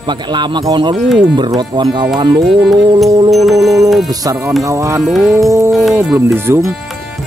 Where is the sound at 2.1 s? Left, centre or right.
Right.